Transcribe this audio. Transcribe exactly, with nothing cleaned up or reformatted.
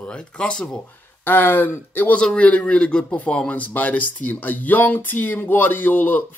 Right? Kosovo. And it was a really, really good performance by this team. A young team, Guardiola.